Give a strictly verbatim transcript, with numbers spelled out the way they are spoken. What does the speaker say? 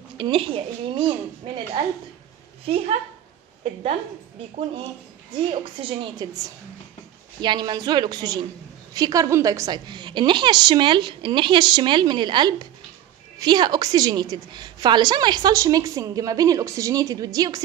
الناحية اليمين من القلب فيها الدم بيكون إيه؟ deoxygenated، يعني منزوع الأكسجين، في carbon dioxide. الناحية الشمال، الناحية الشمال من القلب فيها oxygenated. فعلشان ما يحصلش mixing ما بين ال oxygenated وال deoxygenated.